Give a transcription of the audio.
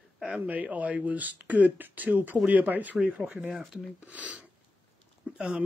And mate, I was good till probably about 3 o'clock in the afternoon.